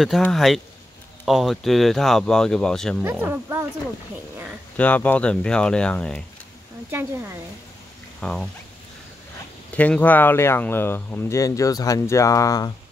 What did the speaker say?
它还，哦，对对，它有包一个保鲜膜。那怎么包这么平啊？对啊，包得很漂亮哎。这样就好了。好，天快要亮了，我们今天就参加。